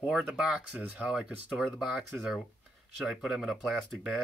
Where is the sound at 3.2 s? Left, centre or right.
Centre.